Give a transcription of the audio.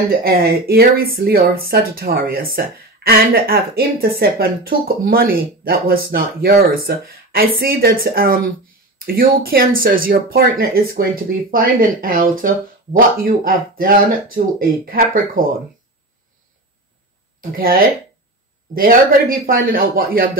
And Aries, Leo, Sagittarius, and have intercept and took money that was not yours. I see that you Cancers, your partner is going to be finding out what you have done to a Capricorn. Okay? They are going to be finding out what you have done.